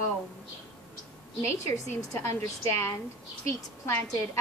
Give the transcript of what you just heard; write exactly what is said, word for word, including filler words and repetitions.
Home. Nature seems to understand, feet planted.